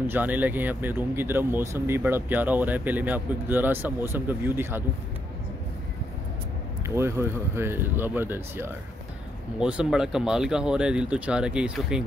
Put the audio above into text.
जाने लगे हैं अपने रूम की तरफ। मौसम भी बड़ा प्यारा हो रहा है। पहले मैं आपको ज़रा सा मौसम का व्यू दिखा दूँ। ओए होए होए होए, ज़बरदस्त यार, मौसम बड़ा कमाल का हो रहा है। दिल तो चाह रहा है कि इस वक्त कहीं।